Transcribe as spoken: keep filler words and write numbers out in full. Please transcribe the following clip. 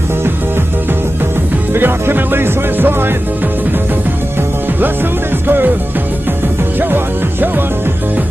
We're gonna Kim and Lisa inside. Let's do this, girl. Show up, show up.